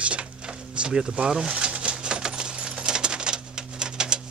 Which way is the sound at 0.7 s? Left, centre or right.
Right.